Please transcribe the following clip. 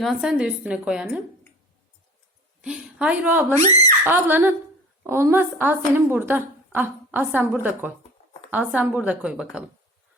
Elvan sen de üstüne koy annem. Hayır, o ablanın. O ablanın. Olmaz. Al senin burada. Al, al sen burada koy. Al sen burada koy bakalım.